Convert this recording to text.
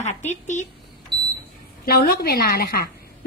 ค่ะติ๊ดติ๊ด เราเลือกเวลาเลยค่ะ